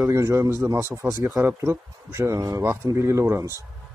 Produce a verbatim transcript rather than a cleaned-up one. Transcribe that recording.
Joyimizda masofasiga qarab turib, o'sha vaqtini belgilayveramiz.